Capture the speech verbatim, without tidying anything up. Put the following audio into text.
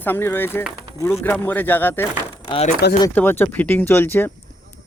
সামনে রয়েছে গুরুগ্রাম বলে জায়গাতে। আর এপাশে দেখতে পাচ্ছ ফিটিং চলছে।